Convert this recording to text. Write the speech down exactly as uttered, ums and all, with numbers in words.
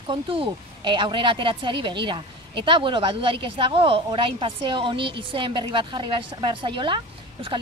Kontu eh, aurrera ateratzeari begira. Eta, bueno, ba, dudarik ez dago, orain paseo honi izen berri bat jarri behar zaiola. Euskal.